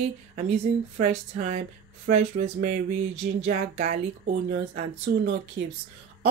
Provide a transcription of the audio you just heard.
I'm using fresh thyme, fresh rosemary, ginger, garlic, onions, and 2 Knorr cubes.